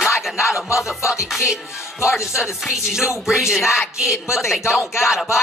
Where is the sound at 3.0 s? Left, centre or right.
Centre.